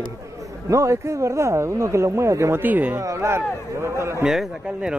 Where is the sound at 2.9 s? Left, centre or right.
Right.